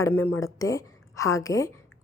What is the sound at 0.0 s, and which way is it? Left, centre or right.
A woman's voice, centre.